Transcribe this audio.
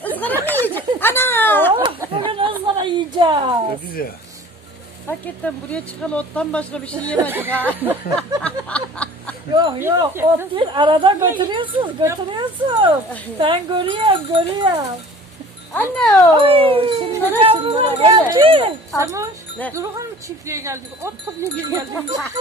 Izgara mı yiyeceğiz? Ana! Oh, bugün ızgara yiyeceğiz. Biz ya. Hakikaten buraya çıkalı ottan başka bir şey yemedik ha. Yok yok, ot değil, arada götürüyorsunuz, götürüyorsunuz. Ben görüyorum, görüyorum. Anne! Şunlara şunlara geldi. Ama Duru Hanım çiftliğe geldik. Ot toplamaya geldik.